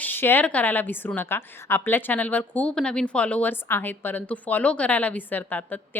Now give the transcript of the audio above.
Share करायला विसरू नका. आपल्या चॅनलवर खूप नवीन फॉलोअर्स आहेत, परंतु फॉलो करायला विसरतात, तर.